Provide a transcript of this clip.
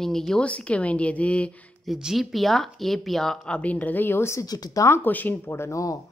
நீங்கள் யோசிக்க வேண்டியது இது ஜிபியா ஏபியா அப்படின்றத யோசிச்சுட்டு தான் கொஷின் போடணும்.